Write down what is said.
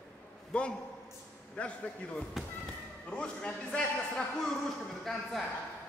Бом. Дальше докидываю. Ручками, обязательно страхую ручками до конца.